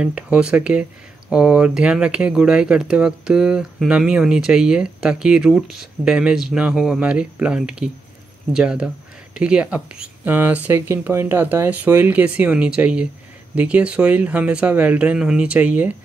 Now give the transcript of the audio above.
हो सके। और ध्यान रखें गुड़ाई करते वक्त नमी होनी चाहिए ताकि रूट्स डैमेज ना हो हमारे प्लांट की ज़्यादा, ठीक है। अब सेकंड पॉइंट आता है सोइल कैसी होनी चाहिए। देखिए सोइल हमेशा वेल ड्रेन होनी चाहिए।